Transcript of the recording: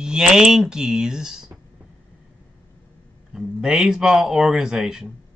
Yankees Baseball Organization.